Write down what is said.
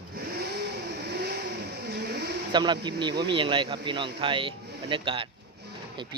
สำหรับคลิปนี้บ่มีอย่างไรครับ พี่น้องไทยบรรยากาศ ให้พี่